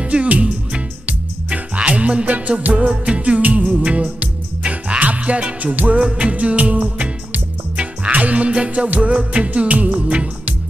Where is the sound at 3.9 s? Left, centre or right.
Right.